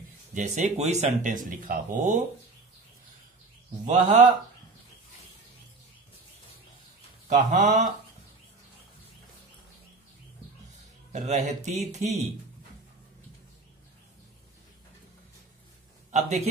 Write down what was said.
जैसे कोई सेंटेंस लिखा हो, वह कहां रहती थी। अब देखिए।